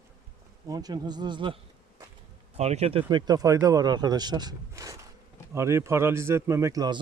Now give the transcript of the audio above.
Onun için hızlı hızlı hareket etmekte fayda var arkadaşlar. Arıyı paralize etmemek lazım.